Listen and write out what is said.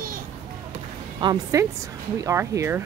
Since we are here,